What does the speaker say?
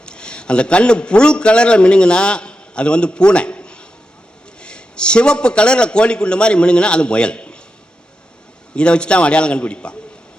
அந்த கண்ணு புழு கலரில் மினுங்குனா அது வந்து பூனை, சிவப்பு கலரில் கோழி குண்டு மாதிரி மினுங்குனா அது முயல். இதை வச்சு தான் அவன் அடையாளம் கண்டுபிடிப்பான்.